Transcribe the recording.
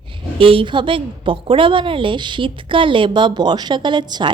এইভাবে পকোড়া বানালে শীতকালে বা বর্ষাকালে চায়।